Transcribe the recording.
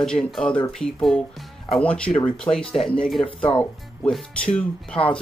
Judging other people. I want you to replace that negative thought with two positive.